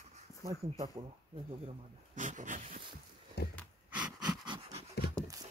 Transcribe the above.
Mai sunt și acolo, vezi o grămadă.